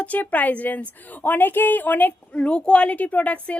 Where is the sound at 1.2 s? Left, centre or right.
Left.